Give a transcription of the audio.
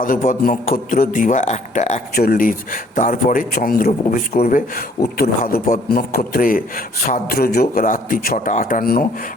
ভাদ্রপদ নক্ষত্র দিবা 1:41। তারপরে চন্দ্র প্রবেশ করবে উত্তর ভাদ্রপদ নক্ষত্রে। সাধ্য যোগ রাত্রি 6:58।